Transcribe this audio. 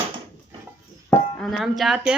आणि आमच्या आत्या.